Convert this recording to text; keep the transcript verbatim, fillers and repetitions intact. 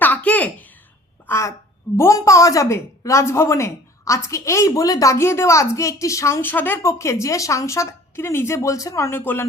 টাকে বোম পাওয়া যাবে রাজভবনে, আজকে এই বলে দাগিয়ে দেওয়া আজকে একটি সাংসদের পক্ষে, যে সাংসদ তিনি নিজে বলছেন মাননীয় কল্যাণ।